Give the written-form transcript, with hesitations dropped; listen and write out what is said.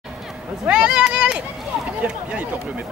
Ouais, allez, allez, allez. Pierre, il est hors jeu, mais.